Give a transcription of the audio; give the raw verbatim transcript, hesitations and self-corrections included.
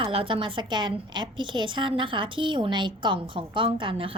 เราจะมาสแกนแอปพลิเคชันนะคะ ที่อยู่ในกล่องของกล้องกันนะคะ